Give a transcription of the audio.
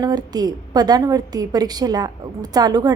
पदांवरती परीक्षेला चालू.